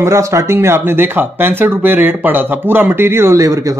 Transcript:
कमरा स्टार्टिंग में आपने देखा 65 रुपए रेट पड़ा था पूरा मटेरियल और लेबर के साथ।